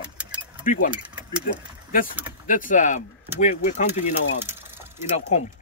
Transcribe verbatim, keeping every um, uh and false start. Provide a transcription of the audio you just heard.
Big one. Big one. That's that's um we're we're counting in our in our com.